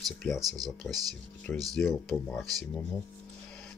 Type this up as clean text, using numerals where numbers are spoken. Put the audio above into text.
Цепляться за пластинку. То есть сделал по максимуму.